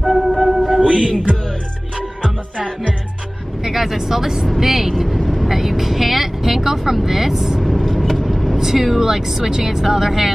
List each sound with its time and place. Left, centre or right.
0.0 s music: centre
0.7 s music: right
3.6 s speech: centre
4.6 s vehicle: centre
5.5 s speech: centre
7.6 s vehicle: centre
8.5 s speech: centre